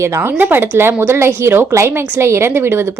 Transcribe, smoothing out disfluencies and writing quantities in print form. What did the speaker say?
தான். இந்த படத்துல முதல்ல ஹீரோ கிளைமேக்ஸ்ல இறந்து விடுவது.